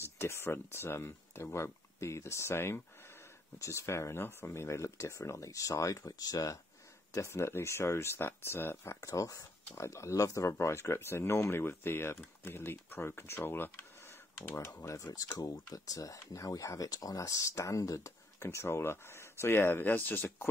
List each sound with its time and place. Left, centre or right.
0.2 s speech: left
7.1 s speech: left
9.1 s speech: left
15.3 s speech: left